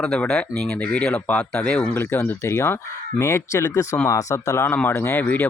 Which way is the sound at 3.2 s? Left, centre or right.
Left.